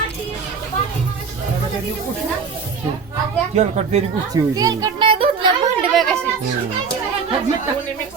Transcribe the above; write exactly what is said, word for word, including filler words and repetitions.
तेलकट तरी पुसती होईल. तेलकट नाही धुतल्या भांडी बघ कशी.